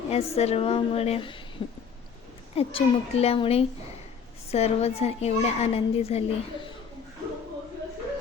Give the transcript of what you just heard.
या सर्वामुळे, या चिमुकल्यामुळे सर्वजण एवढे आनंदी झाले.